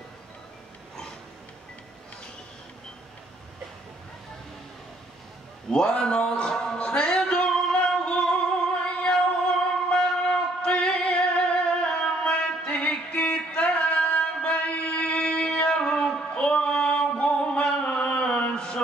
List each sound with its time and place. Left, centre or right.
5.7 s speech: centre
6.5 s music: centre
13.5 s a sound: left